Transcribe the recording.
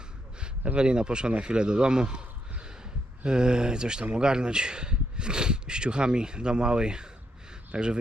Ewelina poszła na chwilę do domu. Coś tam ogarnąć z ciuchami do małej. Także.